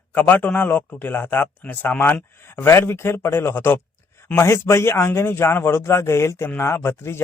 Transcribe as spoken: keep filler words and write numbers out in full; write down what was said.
કબાટોના લોક તૂટેલા હતા અને સામાન વેરવિખેર પડેલો હતો. મહેશભાઈએ આ અંગેની જાણ વડોદરા ગયેલ તેમના ભત્રીજા.